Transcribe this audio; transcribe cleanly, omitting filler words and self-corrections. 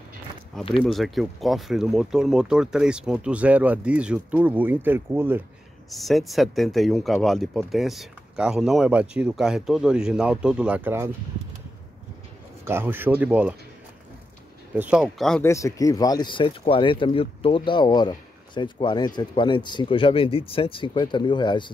Abrimos aqui o cofre do motor, motor 3.0 a diesel, turbo, intercooler, 171 cavalos de potência. Carro não é batido, o carro é todo original, todo lacrado. Carro show de bola. Pessoal, o carro desse aqui vale 140 mil toda hora. 140, 145, eu já vendi de 150 mil reais.